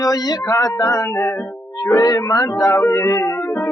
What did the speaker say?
ရခါတန်းနဲ့ရွှေမန်းတောင်ရဲ့။